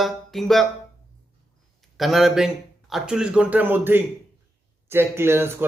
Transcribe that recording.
কিংবা কানাড়া ব্যাংক 48 ঘন্টার মধ্যেই চেক ক্লিয়ারেন্স।